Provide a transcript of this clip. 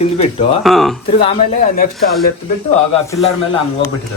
ತಿಂದ್ಬಿಟ್ಟು ತಿರ್ಗಿ ಆಮೇಲೆ ನೆಕ್ಸ್ಟ್ ಅಲ್ಲಿ ಎತ್ಬಿಟ್ಟು ಆಗ ಪಿಲ್ಲರ್ ಮೇಲೆ ಹಂಗ್ ಹೋಗ್ಬಿಟ್ಟಿದೆ.